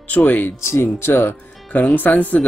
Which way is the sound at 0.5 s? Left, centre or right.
Left.